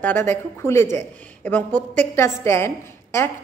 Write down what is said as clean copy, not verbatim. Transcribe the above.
তারা দেখো খুলে যায় এবং প্রত্যেকটা স্ট্যান্ড এক।